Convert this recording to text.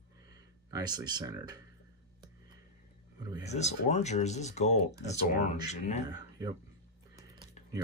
Nicely centered. What do we have? Is this orange or is this gold? That's orange, isn't it? Yeah. Yep.